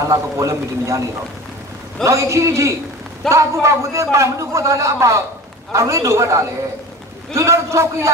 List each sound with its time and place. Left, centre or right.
0.0 s a man's voice: right
2.0 s a man's voice: right
3.2 s a man's voice: centre
3.6 s a man's voice: right